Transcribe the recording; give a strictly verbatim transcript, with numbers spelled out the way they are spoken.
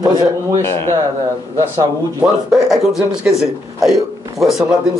Pois é. Como esse é. Da, da, da saúde. Quando, é, é que eu não preciso esquecer. Aí conversamos lá, demos.